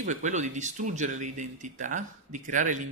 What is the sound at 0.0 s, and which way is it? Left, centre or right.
Speech, right.